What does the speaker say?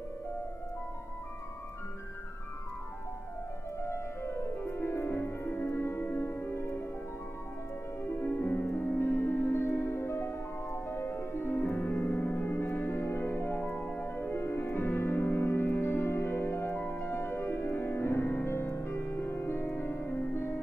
(no speech)